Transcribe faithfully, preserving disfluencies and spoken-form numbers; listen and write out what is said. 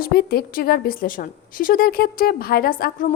ভিত্তিক ট্রিগার বিশ্লেষণ। শিশুদের ক্ষেত্রে ভাইরাস আক্রমণ।